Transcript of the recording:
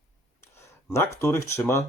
na których trzyma